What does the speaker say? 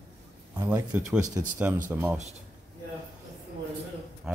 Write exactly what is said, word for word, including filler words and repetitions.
I like the twisted stems the most. Yeah, that's the one in the middle.